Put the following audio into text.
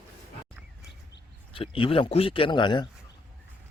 저 이부장 90 깨는 거 아니야?